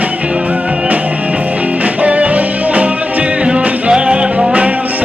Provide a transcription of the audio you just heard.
All you wanna do is ride around.